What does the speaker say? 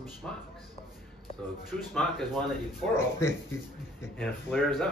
Smocks. So true smock is one that you twirl and it flares up.